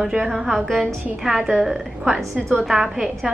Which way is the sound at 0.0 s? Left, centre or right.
Centre.